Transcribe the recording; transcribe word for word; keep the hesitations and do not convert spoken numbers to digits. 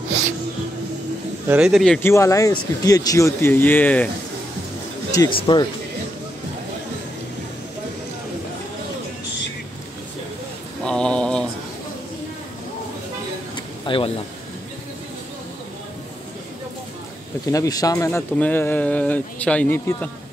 यार इधर ये टी वाला है, इसकी टी अच्छी होती है, ये टी एक्सपर्ट। आई वाला। लेकिन अभी शाम है ना तो मैं चाय नहीं पीता।